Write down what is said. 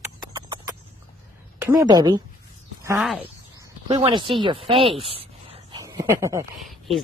Come here, baby. Hi. We want to see your face. He's